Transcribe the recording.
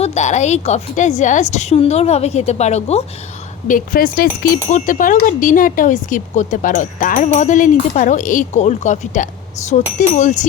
তারা এই কফিটা জাস্ট সুন্দরভাবে খেতে পারো গো। ব্রেকফাস্টটা স্কিপ করতে পারো বা ডিনারটাও স্কিপ করতে পারো, তার বদলে নিতে পারো এই কোল্ড কফিটা। সত্যি বলছি।